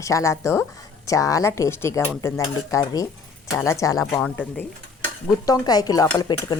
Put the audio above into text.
మసాలాతో చాలా టేస్టీగా ఉంటుందండి కర్రీ, చాలా చాలా బాగుంటుంది. గుత్తొంకాయకి లోపల పెట్టుకునే.